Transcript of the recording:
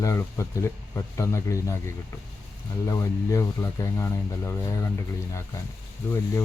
എളുപ്പത്തിൽ പെട്ടെന്ന് ക്ലീനാക്കി കിട്ടും. നല്ല വലിയ ഉരുളക്കിഴങ്ങാണെന്നുണ്ടല്ലോ വേഗം കണ്ട് ക്ലീനാക്കാൻ. ഇത് വലിയ.